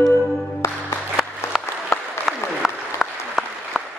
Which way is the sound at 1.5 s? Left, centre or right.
Centre.